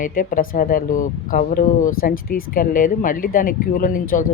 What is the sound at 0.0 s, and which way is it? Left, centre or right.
Speech, left.